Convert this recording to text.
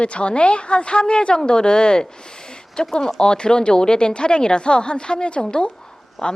그 전에 한 3일 정도를 조금 들어온 지 오래된 차량이라서 한 3일 정도.